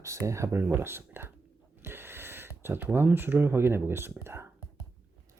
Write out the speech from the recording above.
값의 합을 물었습니다. 자, 도함수를 확인해 보겠습니다.